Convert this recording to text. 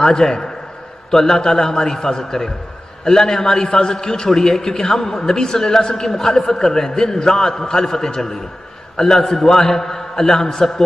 आ जाए तो अल्लाह ताला हमारी हिफाजत करेगा। अल्लाह ने हमारी हिफाजत क्यों छोड़ी है? क्योंकि हम नबी सल्लल्लाहु अलैहि वसल्लम की मुखालिफत कर रहे हैं, दिन रात मुखालिफतें चल रही है। अल्लाह से दुआ है अल्लाह हम सबको।